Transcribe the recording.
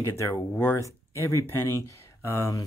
They're worth every penny.